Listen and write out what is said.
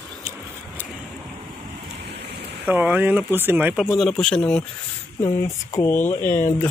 So, ayun na po si Mike. Papunta na po siya ng school and